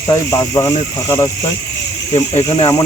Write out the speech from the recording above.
তাই বাঁশবাগানের ফাঁকা রাস্তায় এখানে এমন।